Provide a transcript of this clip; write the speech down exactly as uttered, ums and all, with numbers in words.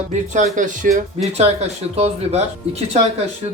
bir çay kaşığı, bir çay kaşığı toz biber, iki çay kaşığı.